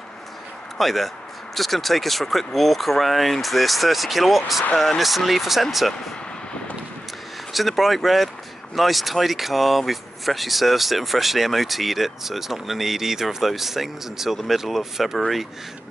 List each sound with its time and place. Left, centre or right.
0.7 s speech: centre
7.5 s speech: centre